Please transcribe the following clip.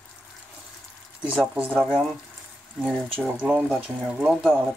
Iza, pozdrawiam. Nie wiem, czy ogląda, czy nie ogląda, ale